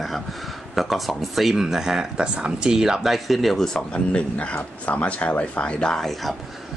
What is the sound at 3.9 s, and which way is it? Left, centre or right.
Speech, left.